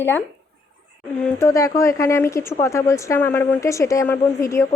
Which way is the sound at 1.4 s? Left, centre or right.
Centre.